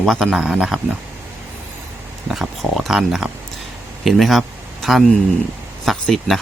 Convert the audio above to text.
วาสนานะครับเนาะ นะครับ ขอท่านนะครับ เห็นไหมครับ ท่าน ศักดิ์สิทธิ์นะ